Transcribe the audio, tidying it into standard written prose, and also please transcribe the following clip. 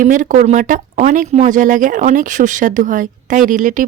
ডিমের কোরমাটা অনেক মজা লাগে আর অনেক সুস্বাদু হয়, তাই রিলেটিভ।